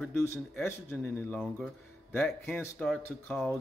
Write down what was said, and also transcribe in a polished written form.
Producing estrogen any longer, that can start to cause